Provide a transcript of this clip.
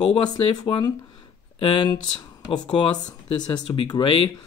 Boba Slave one. And of course, this has to be gray.